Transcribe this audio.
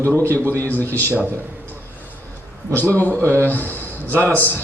До руки і буде її захищати. Можливо, зараз.